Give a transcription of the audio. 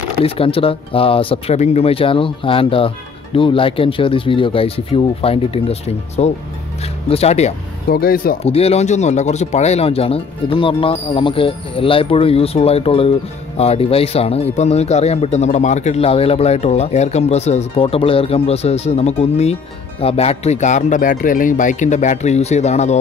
Please consider subscribing to my channel and do like and share this video guys if you find it interesting. So നമുക്ക് start ചെയ്യാം. So guys, പുതിയ ലോഞ്ചൊന്നുമല്ല, കുറച്ച് പഴയ ലോഞ്ചാണ്. ഇതെന്ന് പറഞ്ഞാൽ നമുക്ക് എല്ലായ്പ്പോഴും യൂസ്ഫുൾ ആയിട്ടുള്ളൊരു ഡിവൈസാണ്. ഇപ്പം നിങ്ങൾക്ക് അറിയാൻ പറ്റും നമ്മുടെ മാർക്കറ്റിൽ അവൈലബിൾ ആയിട്ടുള്ള air compressors, portable air compressors നമുക്കൊന്നീ battery, കാറിന്റെ ബാറ്ററി അല്ലെങ്കിൽ ബൈക്കിന്റെ ബാറ്ററി യൂസ് ചെയ്താണ് അത്.